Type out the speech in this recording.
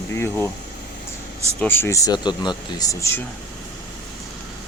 Бігу 161 тисяча.